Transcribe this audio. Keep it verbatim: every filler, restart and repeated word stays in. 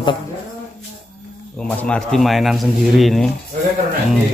Mantep. Oh, Mas Mardi mainan sendiri ini. Hmm.